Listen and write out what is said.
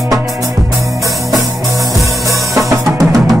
(no speech)